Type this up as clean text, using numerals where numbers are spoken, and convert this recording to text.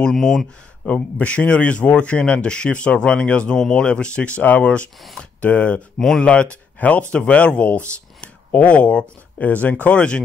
Moon, machinery is working and the shifts are running as normal every 6 hours. The moonlight helps the werewolves or is encouraging.